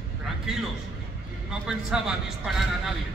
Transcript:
Tranquilos, no pensaba disparar a nadie.